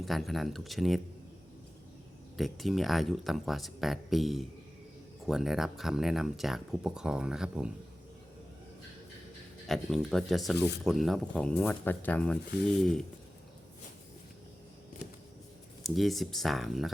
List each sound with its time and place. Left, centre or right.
0.0 s speech: centre
2.4 s speech: centre
9.6 s speech: centre
15.8 s speech: centre